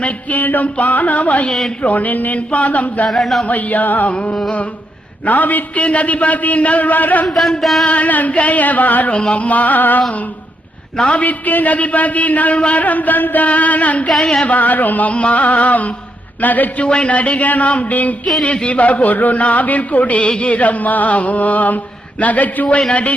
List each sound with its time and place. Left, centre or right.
0.0 s speech: left
1.5 s speech: centre
1.8 s speech: left
3.1 s music: centre
3.4 s music: left
4.1 s speech: left
5.2 s music: left
5.8 s speech: left
7.3 s music: centre
7.9 s speech: left
10.9 s a man's voice: left
11.2 s speech: left
16.4 s music: left
16.8 s speech: left